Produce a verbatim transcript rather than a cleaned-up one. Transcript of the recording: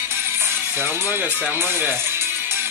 செம்மங்க செம்மங்க.